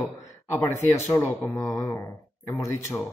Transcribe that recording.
Aparecía solo, como hemos dicho.